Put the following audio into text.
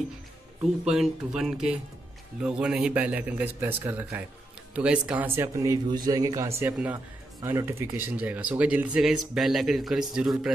2.1 के लोगों ने ही bell icon guys press कर रखा है। तो गाइस कहाँ से अपने व्यूज़ जाएंगे, कहाँ से अपना नोटिफिकेशन जाएगा। सो गाइस जल्दी से guys bell icon जरूर प्रेस।